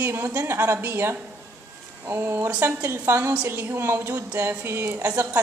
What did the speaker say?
مدن عربية، ورسمت الفانوس اللي هو موجود في أزقة.